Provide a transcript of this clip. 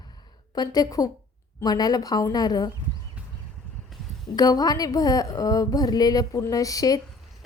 पण ते खूप मनाला भावणारं. गव्हाने भरलेलं पूर्ण शेत.